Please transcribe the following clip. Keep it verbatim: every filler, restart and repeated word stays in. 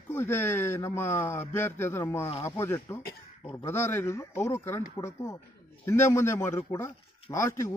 ಇದೇ ನಮ್ಮ ಅಭ್ಯರ್ಥಿ, ಅದು ನಮ್ಮ ಆಪೋಸಿಟ್ಟು ಅವ್ರ ಬ್ರದರ್ ಇರೋದು, ಅವರು ಕರೆಂಟ್ ಕೊಡೋಕ್ಕೂ ಹಿಂದೆ ಮುಂದೆ ಮಾಡಿದ್ರು ಕೂಡ ಲಾಸ್ಟಿಗೆ.